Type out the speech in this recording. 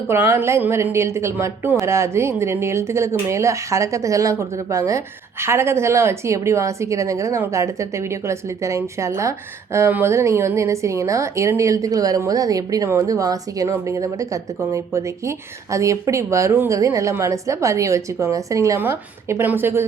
குர்ஆனில் இந்த மாதிரி ரெண்டு எழுத்துக்கள் மட்டும் வராது. இந்த ரெண்டு எழுத்துக்களுக்கு மேலே ஹரக்கத்துகள்லாம் கொடுத்துருப்பாங்க. ஹரக்கத்துகள்லாம் வச்சு எப்படி வாசிக்கிறதுங்கிறத நமக்கு அடுத்தடுத்த வீடியோக்குள்ளே சொல்லித்தரேன் இன்ஷா அல்லாஹ். முதல்ல நீங்கள் வந்து என்ன செய்றீங்கன்னா, இரண்டு எழுத்துக்கள் வரும்போது அதை எப்படி நம்ம வந்து வாசிக்கணும் அப்படிங்கிறத மட்டும் கற்றுக்கோங்க. இப்போதைக்கு அது எப்படி வருங்கிறதையும் நல்லா மனசில் பதிய வச்சுக்கோங்க, சரிங்களாம்மா? இப்போ நம்ம சொல்லி.